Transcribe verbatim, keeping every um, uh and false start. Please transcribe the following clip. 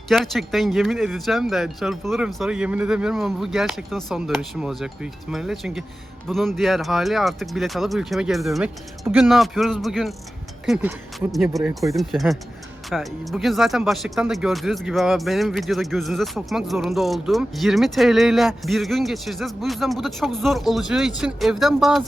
Gerçekten yemin edeceğim de çarpılırım sonra, yemin edemiyorum ama bu gerçekten son dönüşüm olacak büyük ihtimalle. Çünkü bunun diğer hali artık bilet alıp ülkeme geri dönmek. Bugün ne yapıyoruz? Bugün bu niye buraya koydum ki? Ha, bugün zaten başlıktan da gördüğünüz gibi ama benim videoda gözünüze sokmak zorunda olduğum yirmi T L ile bir gün geçireceğiz. Bu yüzden bu da çok zor olacağı için evden bazı